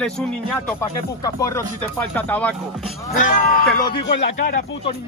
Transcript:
Eres un niñato, ¿pa' qué buscas porros si te falta tabaco? Te lo digo en la cara, puto niñato.